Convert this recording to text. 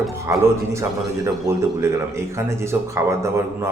ভালো জিনিস আপনাদের যেটা বলতে ভুলে গেলাম, এখানে যেসব খাবার দাবারগুলো।